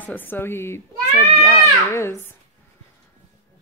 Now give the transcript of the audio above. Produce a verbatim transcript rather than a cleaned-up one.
So he said, yeah, there is.